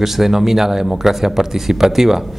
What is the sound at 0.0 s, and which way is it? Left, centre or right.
Speech, centre.